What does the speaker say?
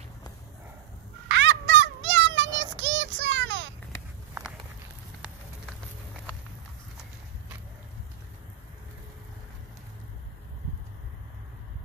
Обалденно низкие цены!